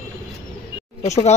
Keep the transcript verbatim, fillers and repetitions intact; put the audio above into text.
দর্শক।